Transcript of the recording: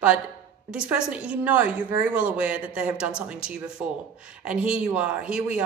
But this person, you know, you're very well aware that they have done something to you before. And here you are, here we